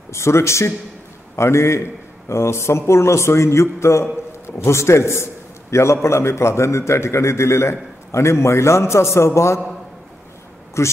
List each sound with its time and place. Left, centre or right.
0.1 s a man's voice: left
10.8 s a man's voice: left